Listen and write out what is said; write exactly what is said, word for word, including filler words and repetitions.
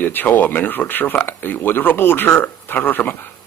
也敲我门说吃饭，我就说不吃。他说什么？